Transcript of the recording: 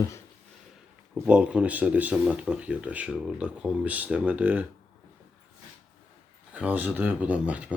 Bu balkon hissədə isə mətbəx yerləşir. Burada kombi sistemidir. Qazıdır. Bu da mətbəx.